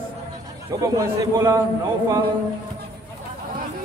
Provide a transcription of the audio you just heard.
Coba menguasai bola Naufal.